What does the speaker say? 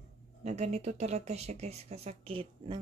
Na ganito talaga siya guys kasakit.